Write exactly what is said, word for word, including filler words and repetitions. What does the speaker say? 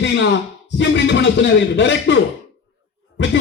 CM relief fund వస్తున్నాయి direct. ప్రతి.